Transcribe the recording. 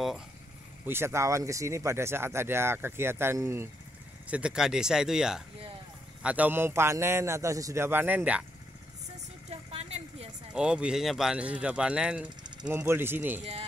Wisatawan ke sini pada saat ada kegiatan sedekah desa itu ya? Iya. Atau mau panen atau sesudah panen enggak? Sesudah panen biasanya. Oh, biasanya panen, sesudah panen ngumpul di sini. Iya.